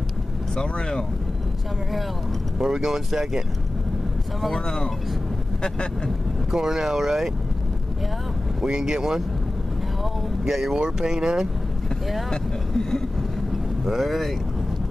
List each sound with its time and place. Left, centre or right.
0.6 s speech: left
2.6 s speech: centre
4.6 s speech: centre
6.5 s speech: centre
8.5 s speech: centre
10.4 s speech: centre
11.0 s speech: right
12.3 s speech: centre
13.5 s vehicle: centre